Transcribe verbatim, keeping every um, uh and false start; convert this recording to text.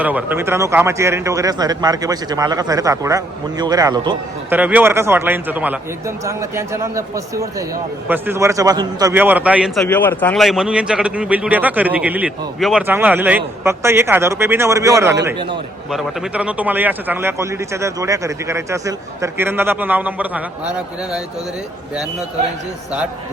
बरोबर. तर मित्रांनो, कामाची गॅरंटी वगैरे असणार आहेत. मार्के बशाचे मालक असणार आहेत. आतोडा मुनगी वगैरे आलो होतो. तर व्यवहार कसा वाटला यांचा तुम्हाला? एकदम चांगला. त्यांच्या नाम पस्तीस वर्ष आहे व्यवहार. पस्तीस वर्षापासून तुमचा व्यवहार होता. यांचा व्यवहार चांगला आहे म्हणून यांच्याकडे तुम्ही बैलजोडी आता खरेदी हो, केलेली आहे. हो. व्यवहार चांगला झालेला आहे. हो. फक्त एक हजार रुपये बेनावर व्यवहार झालेला आहे. बेनावर आहे. बरोबर. तर मित्रांनो, तुम्हाला या अशा चांगल्या क्वालिटीच्या जर जोड्या खरेदी करायच्या असेल तर किरण दादा, आपलं नाव, नंबर सांगा. माझं नाव किरण राजे चौधरी, ब्याण्णव चौऱ्याऐंशी साठ.